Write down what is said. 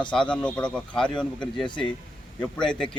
సాధనలో కూడా ఒక కార్యోన్ముఖం చేసి ఎప్పుడైతే.